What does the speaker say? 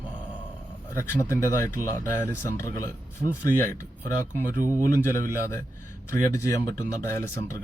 രക്ഷണത്തിന്റെതായിട്ടുള്ള dialysis സെന്ററുകൾ full free ആയിട്ട്, ഒരാൾക്കും ഒരു പോലും ചിലവില്ലാതെ ഫ്രീ ആയിട്ട് ചെയ്യാൻ പറ്റുന്ന ഡയാലിസിസ് സെന്ററുകൾ.